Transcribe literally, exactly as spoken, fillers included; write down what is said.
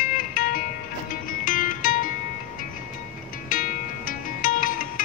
(no speech)